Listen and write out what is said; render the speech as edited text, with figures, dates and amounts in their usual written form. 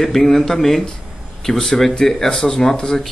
Bem lentamente, que você vai ter essas notas aqui.